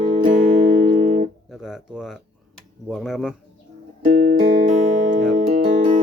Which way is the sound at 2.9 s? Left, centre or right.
Centre.